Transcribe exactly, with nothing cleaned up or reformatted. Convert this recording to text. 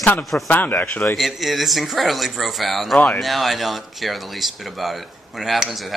Kind of profound, actually. It, it is incredibly profound. Right. Now I don't care the least bit about it. When it happens, it happens.